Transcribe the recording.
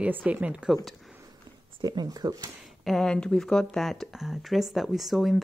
A statement coat. Statement coat. And we've got that dress that we saw in